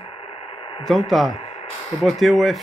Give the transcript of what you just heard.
Então tá. Eu botei o